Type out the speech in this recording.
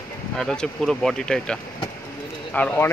আর এটা হচ্ছে পুরো বডিটা এটা। আর অনেক।